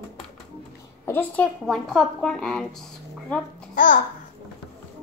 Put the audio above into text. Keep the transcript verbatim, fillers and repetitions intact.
I just take one popcorn and scrub. Ugh.